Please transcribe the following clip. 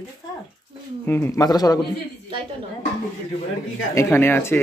মাথাটা সরা করবি। এখানে আছে।